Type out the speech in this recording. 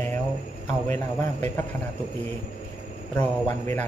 แล้วเอาเวลาว่างไปพัฒนาตัวเอง รอวันเวลา